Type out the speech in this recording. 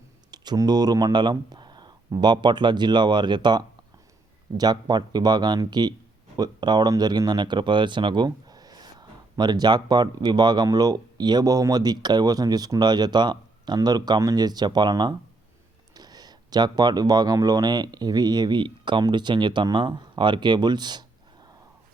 చుండూరు మండలం, బాపట్ల జిల్లా వారి జత జాక్పాట్ విభాగానికి రావడం జరిగిందన్న ఇక్కడ ప్రదర్శనకు. మరి జాక్పాట్ విభాగంలో ఏ బహుమతి కైవసం చేసుకుంటా జత అందరూ కామెంట్ చేసి చెప్పాలన్నా. జాక్పాట్ విభాగంలోనే heavy heavy competition జత అన్న ఆర్కే బుల్స్.